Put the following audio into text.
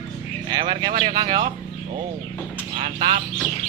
Kewer-kewer ya Kang ya. Oh, mantap.